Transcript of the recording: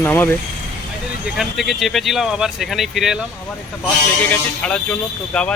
নামাবে। ফাইনালি যেখান থেকে চেপেছিলাম আবার সেখানেই ফিরে এলাম। আবার একটা বাস লেগে গেছে ছাড়ার জন্য, তো আবার।